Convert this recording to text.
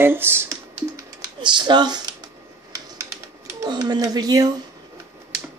And stuff in the video.